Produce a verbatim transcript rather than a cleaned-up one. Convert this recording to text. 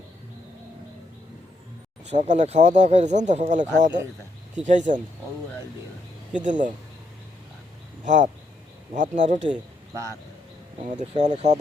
সকালে খাওয়া দাওয়া করেছেন তো? সকালে খাওয়া দাওয়া কি খাইছেন? কি দিল? ভাত? ভাত না রুটি? ভাত। আমাদের সকালে খাওয়া।